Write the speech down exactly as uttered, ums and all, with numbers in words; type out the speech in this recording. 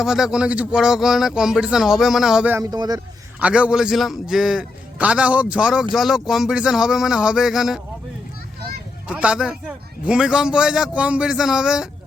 ফাদা কোনো কিছু পড়া করে না, কম্পিটিশান হবে মানে হবে। আমি তোমাদের আগেও বলেছিলাম যে কাদা হোক, ঝড় হোক, জল হোক, কম্পিটিশান হবে মানে হবে এখানে। তো তাতে ভূমিকম্প হয়ে যাক, কম্পিটিশান হবে।